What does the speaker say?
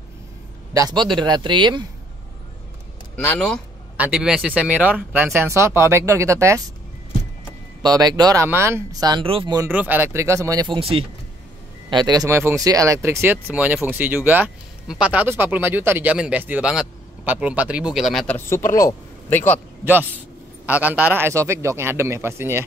Dashboard dari red trim, nano, anti beam system mirror, rain sensor, power back door kita tes. Power back door aman, sunroof, moonroof, electrical semuanya fungsi. Electrical semuanya fungsi, electric seat semuanya fungsi juga. 445 juta dijamin best deal banget. 44.000 km, super low, record, jos. Alcantara, Isofix, joknya adem ya pastinya ya.